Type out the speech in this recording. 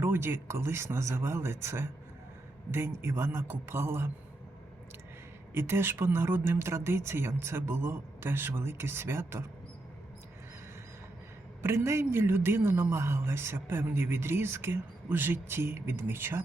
Народі колись називали це День Івана Купала. І теж по народним традиціям це було теж велике свято. Принаймні людина намагалася певні відрізки у житті відмічати.